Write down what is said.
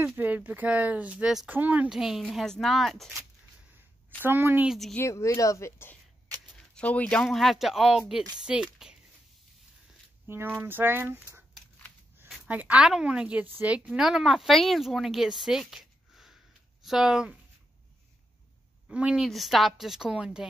Stupid because this quarantine has not, someone needs to get rid of it so we don't have to all get sick. You know what I'm saying? Like, I don't want to get sick. None of my fans want to get sick. So, we need to stop this quarantine.